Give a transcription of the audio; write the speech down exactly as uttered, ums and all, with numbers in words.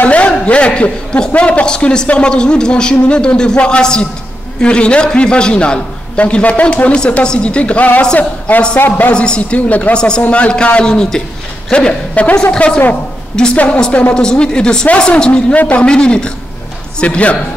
ياك. Pourquoi? Parce que les spermatozoïdes vont cheminer dans des voies acides, urinaires puis vaginales. Donc il va tamponner cette acidité grâce à sa basicité ou grâce à son alcalinité. Très bien. La concentration du sperme en spermatozoïde est de soixante millions par millilitre. C'est bien.